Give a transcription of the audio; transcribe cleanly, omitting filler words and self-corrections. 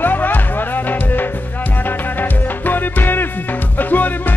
All right. 20 minutes, 20 minutes.